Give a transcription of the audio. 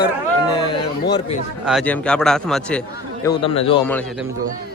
અને મોરપીંછ આ જેમ કે આપણા હાથમાં છે એવું તમને જોવા મળે છે. તમે જુઓ.